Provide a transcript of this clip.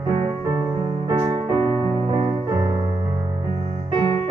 (no speech)